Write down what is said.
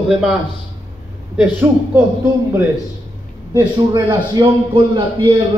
Demás, de sus costumbres, de su relación con la tierra.